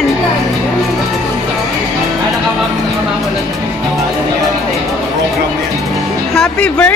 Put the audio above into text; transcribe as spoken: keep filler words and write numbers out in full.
Program yan. Happy birthday!